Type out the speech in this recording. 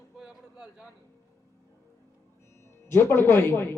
જે પણ કોઈ.